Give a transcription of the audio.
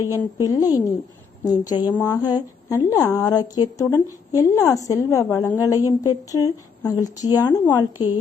என் பிள்ளை நீ. நீ ஜெயமாக நல்ல ஆரோக்கியத்துடன் எல்லா செல்வ வளங்களையும் பெற்று மகிழ்ச்சியான வாழ்க்கையை.